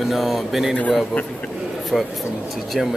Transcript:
Been anywhere but from the gym.